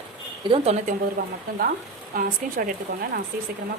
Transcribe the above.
இதுவும் 99 ரூபாய் மட்டும்தான். ஸ்க்ரீன்ஷாட் எடுத்துக்கோங்க. நான் சீக்கிரமாக.